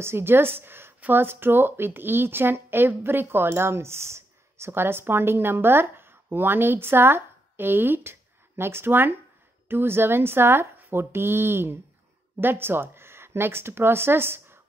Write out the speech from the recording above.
Procedures, first row with each and every columns. So corresponding number 1 8s are 8. Next one 2 sevens are 14. That's all. Next process,